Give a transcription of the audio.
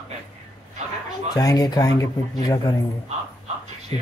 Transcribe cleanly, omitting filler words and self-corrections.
जाएंगे, खाएंगे, फिर पूजा करेंगे।